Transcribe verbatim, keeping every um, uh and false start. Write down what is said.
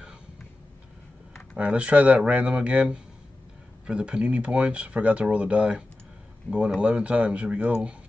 All right, let's try that random again for the Panini points. Forgot to roll the die. I'm going eleven times. Here we go.